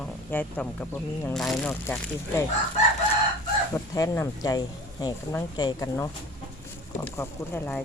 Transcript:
ยายต่อมกับบ่มีอย่างไรนอกจากที่ได้ ทดแทนน้ำใจให้กำลังใจกันเนาะ ขอขอบคุณหลายๆ